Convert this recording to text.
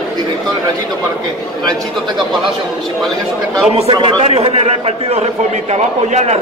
Director de Ranchito para que Ranchito tenga palacio municipal. En eso que estamos. Como secretario general del Partido Reformista, ¿va a apoyar la